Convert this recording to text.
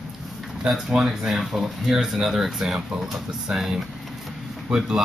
That's one example. Here's another example of the same woodblock.